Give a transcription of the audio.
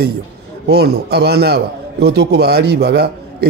Bono abana aba igo tokobaa ribaga.